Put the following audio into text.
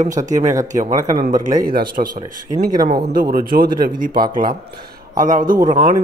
சத்தியமே சத்தியம். வணக்கம் நண்பர்களே, இது அஸ்ட்ரோ சுரேஷ். இன்றைக்கி நம்ம ஒரு ஜோதிட விதி பார்க்கலாம். அதாவது ஒரு ஆணின்